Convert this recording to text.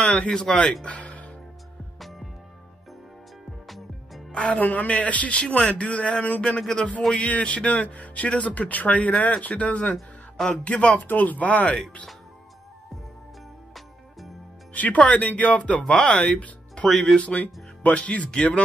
He's like, I don't know. I mean, she wouldn't do that. I mean, we've been together 4 years. She doesn't portray that. She doesn't give off those vibes. She probably didn't give off the vibes previously, but she's giving